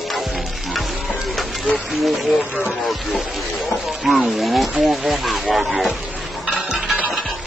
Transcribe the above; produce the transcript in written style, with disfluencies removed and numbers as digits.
再多放点辣椒是吧？对，我说多放点辣椒。